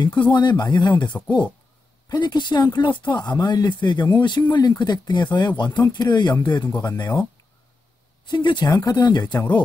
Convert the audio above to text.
링크 소환에 많이 사용됐었고 페니키시안 클러스터 아마릴리스의 경우 식물 링크 덱 등에서의 원턴 킬을 염두에 둔 것 같네요. 신규 제한카드는 10장으로.